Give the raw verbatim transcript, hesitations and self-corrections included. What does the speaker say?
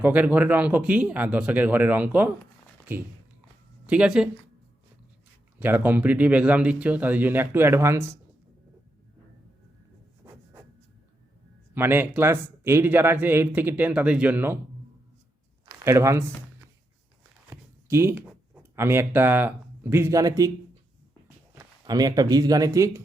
এককের ঘরের অঙ্ক কী আর দশকের ঘরের অঙ্ক কী, ঠিক আছে? যারা কম্পিটিটিভ এক্সাম দিচ্ছ তাদের জন্য একটু অ্যাডভান্স, মানে ক্লাস এইট যারা আছে, এইট থেকে টেন, তাদের জন্য অ্যাডভান্স। কি আমি একটা বীজগাণিতিক আমি একটা বীজগাণিতিক।